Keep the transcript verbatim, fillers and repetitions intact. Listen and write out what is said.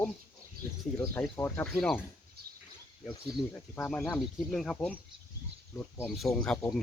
ผม เอฟ ซี รถไถฟอร์ดครับพี่น้อง เดี๋ยวคลิปนี้ก็สิพามาน้ำอีกคลิปหนึงครับผม รถพร้อมส่งครับผม